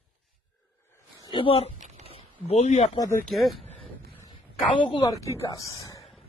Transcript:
এবার বলি আপনাদেরকে কালোগুলার কি কাজ।